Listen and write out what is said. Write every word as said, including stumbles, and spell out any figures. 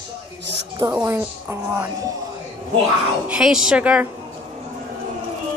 What's going on? Wow. Hey, sugar.